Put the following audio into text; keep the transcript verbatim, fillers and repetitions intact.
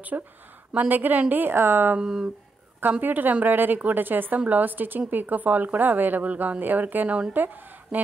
మన దగ్గర అండి కంప్యూటర్ ఎంబ్రాయిడరీ కూడా చేస్తాం. బ్లౌజ్ స్టిచ్చింగ్, పీకో ఫాల్ కూడా అవైలబుల్గా ఉంది. ఎవరికైనా ఉంటే నేను.